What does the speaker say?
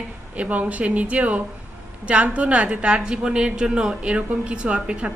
এবং সে নিজেও জানতো না যে তার জীবনের জন্য এরকম কিছু অপেক্ষা।